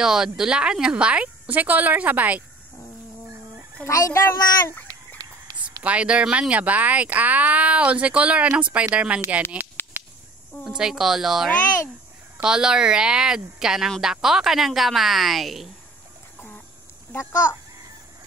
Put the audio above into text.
Dulaan nga bike? Unsay color sa bike? Spider-Man. Spider-Man nga bike. Ah, unsay color anang Spider-Man gani? Unsay color? Red. Color red. Kanang dako, kanang gamay? Dako.